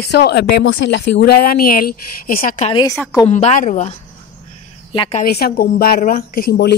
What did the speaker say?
Eso vemos en la figura de Daniel, esa cabeza con barba, la cabeza con barba que simboliza.